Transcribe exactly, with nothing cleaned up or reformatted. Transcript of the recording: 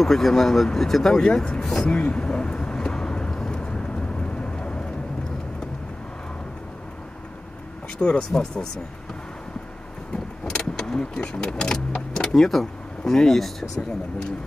Руку тебе надо, я тебе дам О, я денег? Ну, да. А что я расхвастался? У меня кеши нет. Нету? У меня есть. Сейчас я гляну, подожди.